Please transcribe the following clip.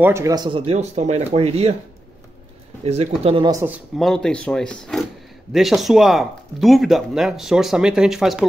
Forte, graças a Deus, estamos aí na correria, executando nossas manutenções. Deixa a sua dúvida, né? Seu orçamento a gente faz pelo